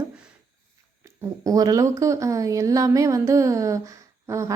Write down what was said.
ஓரளவுக்கு எல்லாமே வந்து.